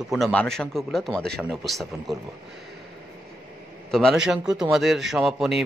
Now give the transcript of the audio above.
গুরুত্বপূর্ণ মানসাঙ্কগুলো তোমাদের সামনে উপস্থাপন করব। তো মানসাঙ্ক তোমাদের সমাপনী